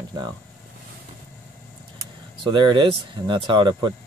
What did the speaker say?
Now. So there it is, and that's how to put